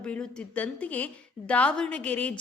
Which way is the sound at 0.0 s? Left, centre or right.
Centre.